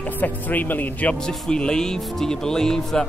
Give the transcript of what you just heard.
Affect 3 million jobs if we leave? Do you believe that?